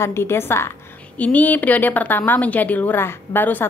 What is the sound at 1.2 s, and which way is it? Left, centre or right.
A woman's voice, centre.